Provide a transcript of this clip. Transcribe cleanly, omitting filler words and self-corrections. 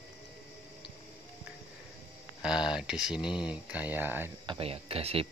Nah, di sini kayak apa ya, gazebo.